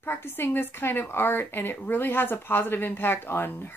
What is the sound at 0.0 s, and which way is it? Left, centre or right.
A woman's voice, left.